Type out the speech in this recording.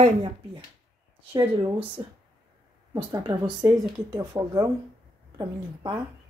Olha minha pia, cheia de louça. Mostrar pra vocês, aqui tem o fogão pra me limpar.